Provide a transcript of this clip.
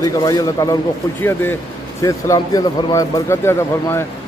करवाई, अल्लाह ताला उनको खुशियाँ दे, सेहत सलामती अता फरमाए, बरकत अता फरमाए।